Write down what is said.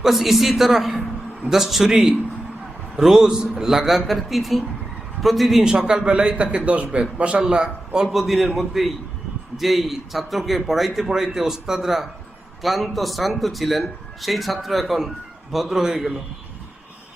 बस इसी तरह 10 छुरी রোজ লাগা করতি থি। প্রতিদিন সকালবেলায় তাকে 10 বেত। মাশাল্লাহ, অল্প দিনের মধ্যেই যেই ছাত্রকে পড়াইতে পড়াইতে ওস্তাদরা ক্লান্ত শ্রান্ত ছিলেন, সেই ছাত্র এখন ভদ্র হয়ে গেল।